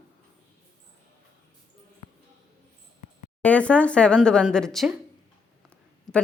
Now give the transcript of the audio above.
லேசாக செவந்து வந்துருச்சு. இப்போ.